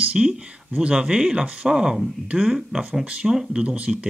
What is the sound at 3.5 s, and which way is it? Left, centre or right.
Speech, right.